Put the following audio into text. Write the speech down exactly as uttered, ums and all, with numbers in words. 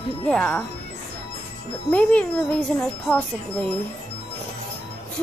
Yeah. Maybe the reason is possibly.